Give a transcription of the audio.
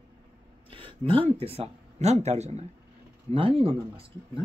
なんてさ、なんてあるじゃない。何のなんが好き？